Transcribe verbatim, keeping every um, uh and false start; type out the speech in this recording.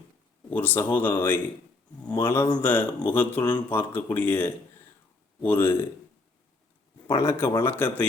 ஒரு சகோதரரை மலர்ந்த முகத்துடன் பார்க்கக்கூடிய ஒரு பழக்க வழக்கத்தை.